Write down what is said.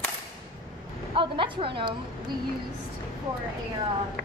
Oh, the metronome we used for a